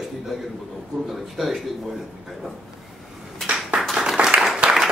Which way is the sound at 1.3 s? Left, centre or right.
Centre.